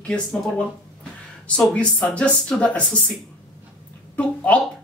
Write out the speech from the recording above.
Case number 1. So we suggest the assessee to opt.